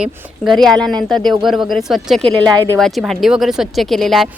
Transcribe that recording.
घरी आल्यानंतर देवघर वगैरे स्वच्छ केलेलं आहे, देवाची भांडी वगैरे स्वच्छ केलेलं आहे.